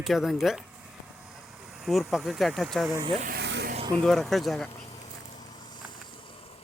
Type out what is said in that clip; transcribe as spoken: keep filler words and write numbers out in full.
ಆದಂಗೆ, ಊರ ಪಕ್ಕಕ್ಕೆ ಅಟ್ಯಾಚ್ ಆದಂಗೆ ಒಂದೂವರೆ ಎಕರೆ ಜಾಗ.